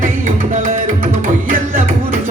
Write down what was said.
തളരുന്നു പൊയ്യല്ല പുരുഷ.